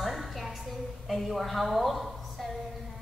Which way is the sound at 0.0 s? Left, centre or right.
Centre.